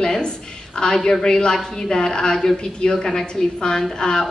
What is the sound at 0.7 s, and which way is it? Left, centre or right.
A woman's voice, centre.